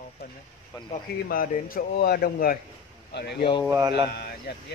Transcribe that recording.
Và khi mà đến chỗ đông người nhiều lần.